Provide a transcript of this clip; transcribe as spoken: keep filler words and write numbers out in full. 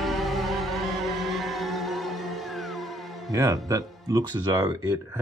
Yeah, that looks as though it